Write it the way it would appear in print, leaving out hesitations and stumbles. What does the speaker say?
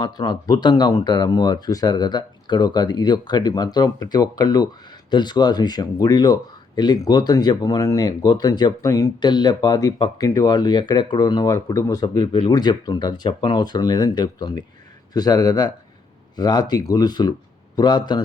మాత్రం అద్భుతంగా ఉంటారు అమ్మవారు. చూశారు కదా, ఇక్కడ ఇది ఒక్కటి మాత్రం ప్రతి ఒక్కళ్ళు తెలుసుకోవాల్సిన విషయం. గుడిలో వెళ్ళి గోత్రం చెప్పమనగానే గోత్రం చెప్తాం, ఇంటెల్లే పాది పక్కింటి వాళ్ళు ఎక్కడెక్కడ ఉన్న వాళ్ళ కుటుంబ సభ్యుల పేర్లు కూడా చెప్తుంటారు. అది చెప్పనవసరం లేదని తెలుపుతుంది. చూశారు కదా, రాతి గొలుసులు పురాతన.